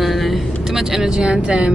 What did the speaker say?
Too much energy and time.